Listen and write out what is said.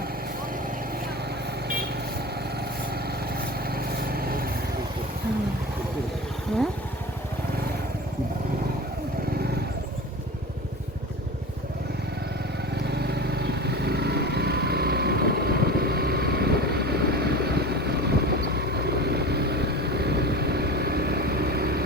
(no speech)